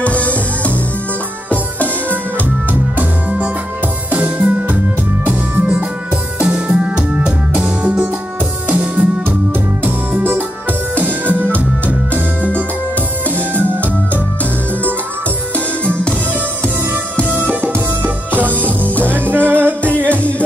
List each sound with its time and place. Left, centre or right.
0.0 s music: left
2.7 s music: right
9.8 s music: right
11.5 s music: left
13.3 s music: right
15.5 s music: left
16.6 s music: right
20.1 s music: left